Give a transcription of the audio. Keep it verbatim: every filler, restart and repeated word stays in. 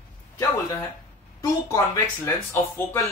क्या बोलता है? Two convex lens of focal.